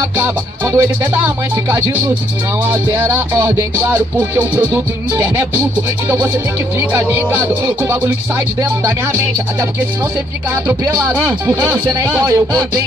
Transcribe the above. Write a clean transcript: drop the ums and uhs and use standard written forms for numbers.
Acaba quando ele tenta a mãe ficar de luto. Não altera a ordem, claro, porque o produto interno é bruto. Então você tem que ficar ligado com o bagulho que sai de dentro da minha mente. Até porque senão você fica atropelado, porque você não é igual eu, potente.